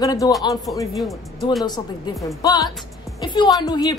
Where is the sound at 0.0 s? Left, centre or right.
Centre.